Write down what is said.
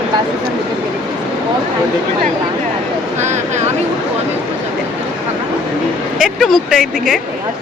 Ambassador হতে পেরেছি। All thanks to my brand. হ্যাঁ, আমি উঠবো, আমি উঠে যাবো। একটু মুখটা এইদিকে।